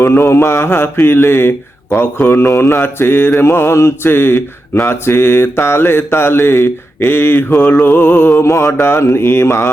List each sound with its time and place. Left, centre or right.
0.0 s mantra: left
2.4 s mantra: left
8.4 s mantra: left